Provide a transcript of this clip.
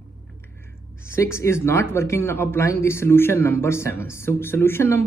6 is not working. Now applying the solution number 7. So solution number